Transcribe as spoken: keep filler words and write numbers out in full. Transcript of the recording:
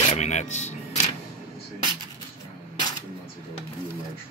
I mean, that's... See, three months ago, you emerged.